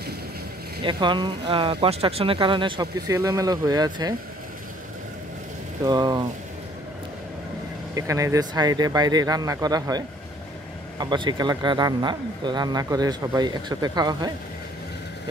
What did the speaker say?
এখন কনস্ট্রাকশনের কারণে সব কিছু এলোমেলো হয়ে আছে। তো এখানে যে সাইডে বাইরে রান্না করা হয়, আবাসিক এলাকার রান্না, তো রান্না করে সবাই একসাথে খাওয়া হয়।